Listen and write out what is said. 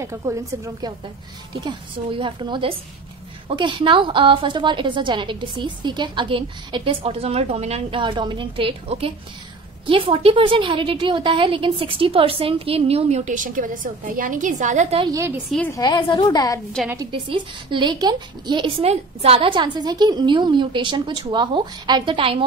Treacher Collins syndrome क्या होता है, ठीक है। So you have to know this. Okay, now first of all it is a genetic disease, ठीक है। Again it is autosomal dominant trait, okay. ये 40% hereditary होता है, लेकिन 60% ये न्यू म्यूटेशन की वजह से होता है, यानी कि ज्यादातर ये डिसीज है जरूर जेनेटिक डिसीज, लेकिन ये इसमें ज्यादा चांसेस है कि न्यू म्यूटेशन कुछ हुआ हो at the time.